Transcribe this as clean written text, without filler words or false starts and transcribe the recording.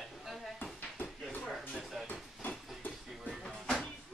Okay. You guys come from this side so you can see where you're going.